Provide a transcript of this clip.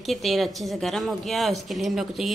देखिए तेल अच्छे से गर्म हो गया। इसके लिए हम लोग को चाहिए।